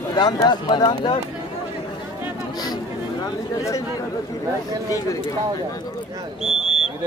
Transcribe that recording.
बादाम 10, बादाम 10।